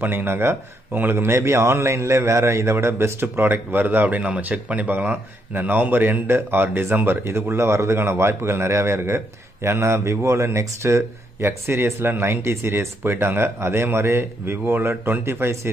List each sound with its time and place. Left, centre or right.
0.0 s speech: right